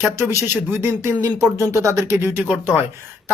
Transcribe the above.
ক্ষেত্র বিশেষে 2 দিন 3 দিন পর্যন্ত তাদেরকে ডিউটি করতে হয়।